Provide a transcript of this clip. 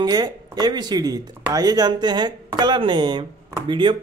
ABCD। आइए जानते हैं colour name. Video.